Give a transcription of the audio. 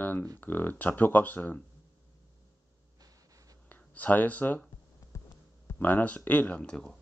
그 좌표값은 4에서 마이너스 a를 하면 되고.